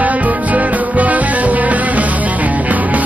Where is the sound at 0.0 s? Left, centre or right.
Right.